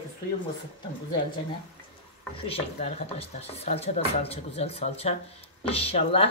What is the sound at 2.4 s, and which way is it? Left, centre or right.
Speech, left.